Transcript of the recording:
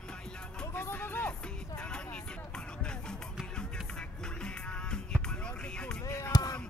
Go, go, go, go, go!